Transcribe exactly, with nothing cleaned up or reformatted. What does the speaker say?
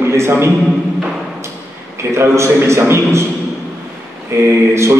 Les Amis, que traduce Mis Amigos. Eh, soy